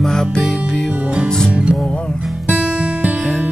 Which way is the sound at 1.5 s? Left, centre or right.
Right.